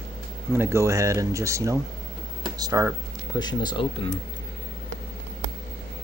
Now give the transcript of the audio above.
I'm gonna go ahead and just, you know, start pushing this open.